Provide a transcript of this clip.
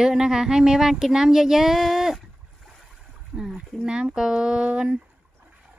อะๆนะคะ ให้แม่บ้านกินน้ำเยอะๆกินน้ำก่อน